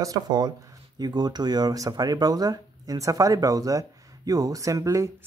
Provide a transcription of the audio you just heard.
First of all, you go to your Safari browser. In Safari browser, you simply